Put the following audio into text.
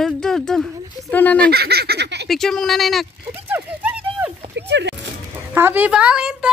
Do, nanay. Picture mong nanay nak. Picture. Happy Valentine's!